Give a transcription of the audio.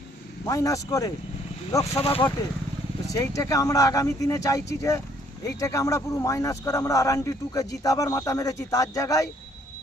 Minus করে লোকসভা ভোটে। তো সেইটাকে আমরা আগামী দিনে চাইছি যে এইটাকে আমরা পুরো মাইনাস করে আমরা RND 2-কে জিতাবার মাথা মেরেছি, তার জায়গায়।